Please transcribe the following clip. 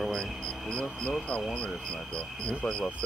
Away. You notice how warm it is tonight, though. It's like about